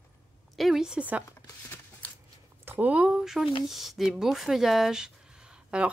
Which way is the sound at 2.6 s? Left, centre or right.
Right.